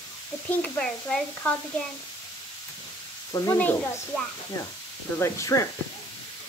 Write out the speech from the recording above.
The pink birds, what is it called again? Flamingos. Flamingos, yeah. Yeah, they're like shrimp.